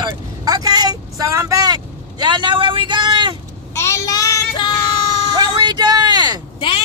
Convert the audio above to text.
Okay, so I'm back. Y'all know where we going? Atlanta. What we doing?